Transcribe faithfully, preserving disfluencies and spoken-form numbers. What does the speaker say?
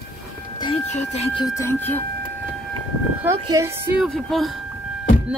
Thank you, thank you, thank you. Okay, see you people.